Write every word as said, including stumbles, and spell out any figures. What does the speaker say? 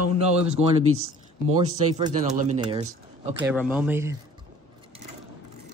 Don't know if it's going to be more safer than Eliminators. Okay, Ramon made it.